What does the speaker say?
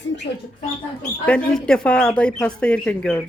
Çocuk zaten çok. Ben ilk defa adayı pasta yerken gördüm.